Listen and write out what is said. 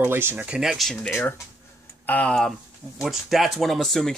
Correlation or connection there. Which that's what I'm assuming.